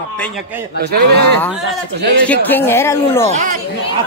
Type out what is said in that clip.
Peña aquella. ¿Quién era, Lulo?